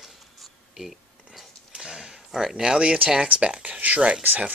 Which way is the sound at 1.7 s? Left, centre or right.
Centre.